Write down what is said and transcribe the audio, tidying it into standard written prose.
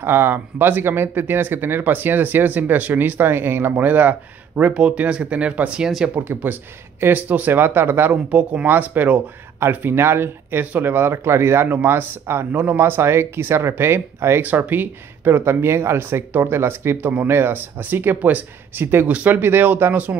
Básicamente tienes que tener paciencia. Si eres inversionista en la moneda Ripple, tienes que tener paciencia porque pues esto se va a tardar un poco más, pero al final esto le va a dar claridad no nomás a XRP, a XRP, pero también al sector de las criptomonedas. Así que pues si te gustó el video, danos un